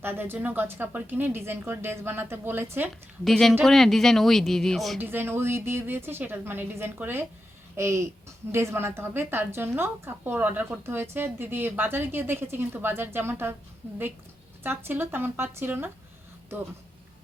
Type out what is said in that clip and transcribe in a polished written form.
তাদের জন্য গজ কাপড় কিনে ডিজাইন করে ড্রেস বানাতে বলেছে। ডিজাইন করে না, ডিজাইন ওই দিয়ে দিয়েছে। ও ডিজাইন ওই দিয়ে দিয়েছে, সেটা মানে ডিজাইন করে এই ড্রেস বানাতে হবে, তার জন্য কাপড় অর্ডার করতে হয়েছে। দিদি বাজারে গিয়ে দেখেছে, কিন্তু বাজার যেমনটা চাচ্ছিল তেমন পাচ্ছিল না। তো।